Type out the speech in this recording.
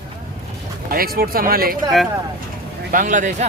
एक्सपोर्टचा माल आहे. बांगलादेश हा.